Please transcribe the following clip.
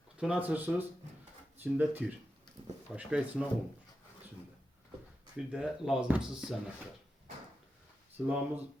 Qutunu açırsınız, içində tir. Başqa heç nə olmur içində. Bir də lazımsız sənədlər. Silahımız.